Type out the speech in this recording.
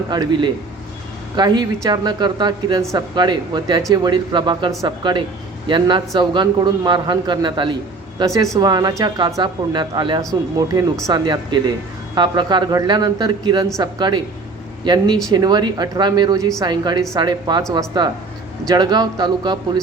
अडविले. काही विचार न करता किरण सपकाळे व त्याचे वडील प्रभाकर सपकाळे यांना चौघांकडून मारहाण करण्यात आली. तसेच वाहनाच्या काचा फोडण्यात आल्या असून मोठे नुकसान यात केले. हा प्रकार घडल्यानंतर किरण सपकाळे यांनी शनिवारी 18 मे रोजी सायंकाळी 5:30 वाजता जळगाव तालुका पोलीस.